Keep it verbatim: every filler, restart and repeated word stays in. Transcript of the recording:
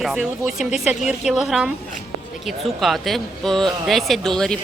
Кизил вісімдесят лір кілограм. Такі цукати по десять доларів.